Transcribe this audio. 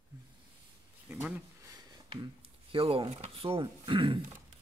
Hello. So.